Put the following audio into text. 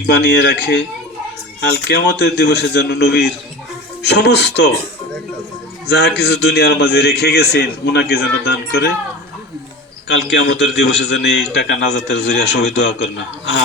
বানিয়ে রাখে। আর কিয়ামতের দিবসের জন্য নবীর সমস্ত যা কিছু দুনিয়ার মাঝে রেখে গেছেন ওনাকে যেন দান করে। কাল কিয়ামতের দিবসে যেন এই টাকা নাজাতের জরিয়া সবাই দোয়া করে না।